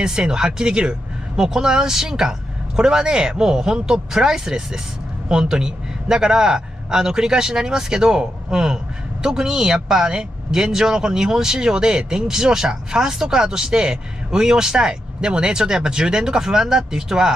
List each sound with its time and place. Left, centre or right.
0.0 s speech: centre